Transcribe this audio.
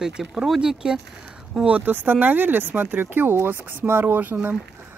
Эти прудики. Вот, установили, смотрю, киоск с мороженым.